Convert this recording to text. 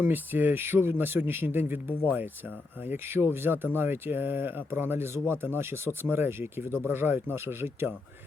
Що на сьогоднішній день відбувається? Якщо взяти навіть проаналізувати наші соцмережі, які відображають наше життя.